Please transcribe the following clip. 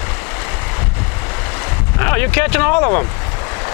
Oh, you're catching all of them.